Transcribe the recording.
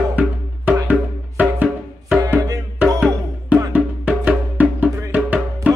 4, 5, 6, 7, pull. 1, 2, 3, 4.